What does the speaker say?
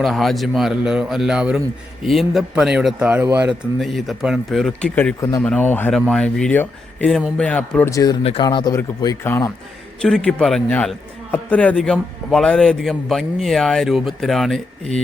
ഹാജിമാരെല്ലാവരും ഈന്തപ്പനയുടെ താഴ്വാരത്ത് നിന്ന് ഈത്തപ്പഴം പെറുക്കി കഴിക്കുന്ന മനോഹരമായ വീഡിയോ ഇതിനു മുമ്പ് ഞാൻ അപ്ലോഡ് ചെയ്തിട്ടുണ്ട്. കാണാത്തവർക്ക് പോയി കാണാം. ചുരുക്കി പറഞ്ഞാൽ അത്രയധികം വളരെയധികം ഭംഗിയായ രൂപത്തിലാണ് ഈ